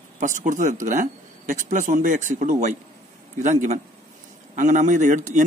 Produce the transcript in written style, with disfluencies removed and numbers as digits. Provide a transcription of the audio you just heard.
First கொடுத்ததை எடுத்துக்கிறேன். X plus 1 by x equal to y, இதுதான் கிவன். அங்கே நம்ம இதை எடுத்து.